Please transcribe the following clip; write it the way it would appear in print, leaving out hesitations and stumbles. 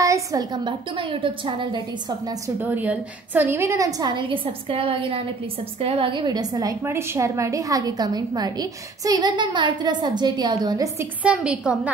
Guys, welcome back to my YouTube channel, that is Swapna's Tutorial. So ನೀವೇನು ನನ್ನ ಚಾನಲ್ಗೆ subscribe ಆಗಿಲ್ಲ ಅಂದರೆ ಪ್ಲೀಸ್ ಸಬ್ಸ್ಕ್ರೈಬ್ ಆಗಿ, ವೀಡಿಯೋಸ್ನ ಲೈಕ್ ಮಾಡಿ, ಶೇರ್ ಮಾಡಿ, ಹಾಗೆ ಕಮೆಂಟ್ ಮಾಡಿ. ಸೊ ಇವತ್ತು ನಾನು ಮಾಡ್ತಿರೋ ಸಬ್ಜೆಕ್ಟ್ ಯಾವುದು ಅಂದರೆ 6 sem BComನ.